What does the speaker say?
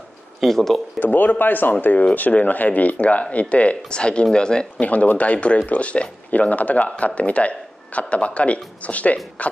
いいこと。ボールパイソンという種類のヘビがいて、最近ではですね、日本でも大ブレイクをして、いろんな方が飼ってみたい、飼ったばっかり、そして飼っ